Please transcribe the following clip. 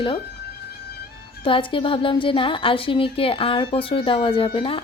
তো আজকে ভাবলাম যে না, আলসেমিকে আর প্রশ্রয় দেওয়া যাবে না।